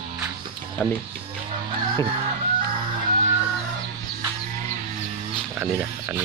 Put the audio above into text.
Ăn đi. Ăn đi nào, ăn đi.